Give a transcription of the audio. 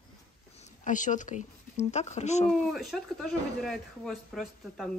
А щеткой не так хорошо? Ну, щетка тоже выдирает хвост, просто там.